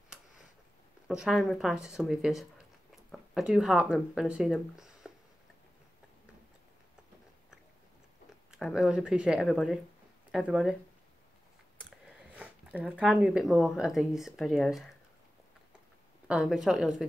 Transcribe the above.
I'll try and reply to some of you. I do heart them when I see them. I always appreciate everybody. Everybody. And I'll try and do a bit more of these videos. I'll be totally honest with